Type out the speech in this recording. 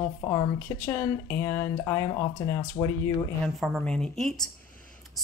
Farm Kitchen, and I am often asked, what do you and Farmer Manny eat?